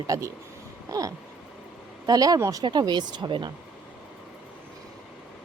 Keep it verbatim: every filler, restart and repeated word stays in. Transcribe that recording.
দিয়ে, হ্যাঁ, তাহলে আর মশলাটা ওয়েস্ট হবে না।